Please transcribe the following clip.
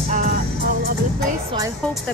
All over the place. So I hope that.